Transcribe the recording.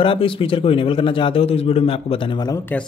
अगर आप इस फीचर को इनेबल करना चाहते हो तो इस वीडियो में आपको बताने वाला हूँ कैसे।